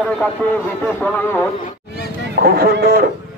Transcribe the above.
কাছে বিশেষ অনুরোধ। খুব সুন্দর।